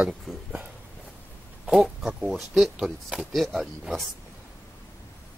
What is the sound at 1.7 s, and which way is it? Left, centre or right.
Speech, centre.